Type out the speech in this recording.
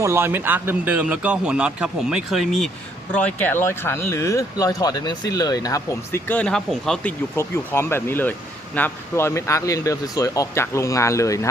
รอยเม็ดอาร์คเดิมๆแล้วก็หัวน็อตครับผมไม่เคยมีรอยแกะรอยขันหรือรอยถอดใดทั้งสิ้นเลยนะครับผมสติกเกอร์นะครับผมเขาติดอยู่ครบอยู่พร้อมแบบนี้เลยนะครับรอยเม็ดอาร์คเรียงเดิมสวยๆออกจากโรงงานเลยนะ